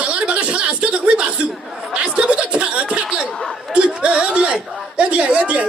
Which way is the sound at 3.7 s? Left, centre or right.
Right.